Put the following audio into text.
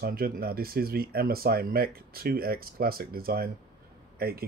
Now this is the MSI Mech 2X Classic Design, 8GB.